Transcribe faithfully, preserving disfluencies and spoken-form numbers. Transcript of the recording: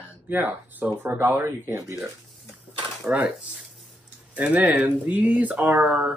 Yeah, so for a dollar, you can't beat it. All right. And then these are.